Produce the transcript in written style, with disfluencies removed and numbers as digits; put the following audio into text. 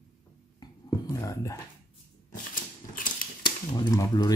Nggak ada. Oh, 50.000.